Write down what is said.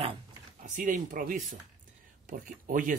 Así de improviso, porque hoy es